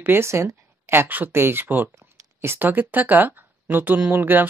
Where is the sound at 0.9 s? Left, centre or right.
Right.